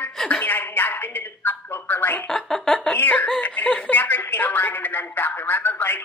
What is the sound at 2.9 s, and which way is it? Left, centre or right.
Speech, left.